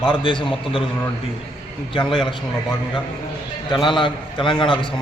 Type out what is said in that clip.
భారతదేశం మొత్తం జరుగుతున్నటువంటి జనరల్ ఎలక్షన్లో భాగంగా తెలంగాణకు.